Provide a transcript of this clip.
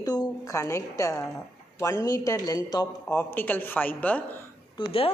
To connect 1 meter length of optical fiber to the